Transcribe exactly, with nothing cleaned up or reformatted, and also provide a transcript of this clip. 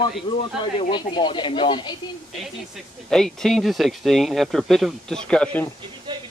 We want to try to get a wiffle ball game going. eighteen to sixteen. eighteen to sixteen, after a bit of discussion.